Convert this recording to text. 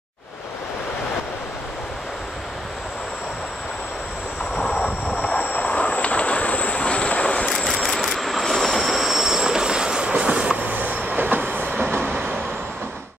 (no speech)